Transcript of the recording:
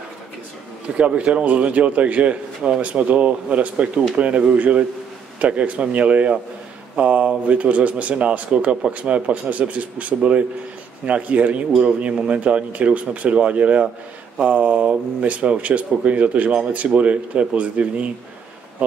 Tak já bych to jenom zhodnotil tak, že my jsme toho respektu úplně nevyužili tak, jak jsme měli a vytvořili jsme si náskok a pak jsme se přizpůsobili nějaký herní úrovni momentální, kterou jsme předváděli a my jsme určitě spokojení za to, že máme 3 body, to je pozitivní.